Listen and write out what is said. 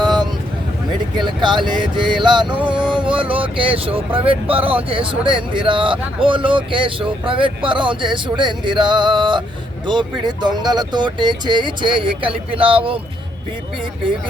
Medical కాలేజీలను ఓ Lokesh private పరం చేసుడేందిరా, ఓ Lokesh private పరం చేసుడేందిరా. దోపిడి దొంగలతోటి చేయి చేయి కలిపినావు, పీపీపీ.